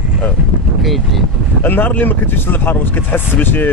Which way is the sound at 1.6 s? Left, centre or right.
Left.